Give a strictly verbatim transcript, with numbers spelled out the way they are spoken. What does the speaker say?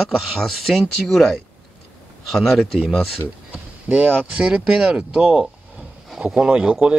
はちセンチぐらい離れています。で、アクセルペダルとここの横で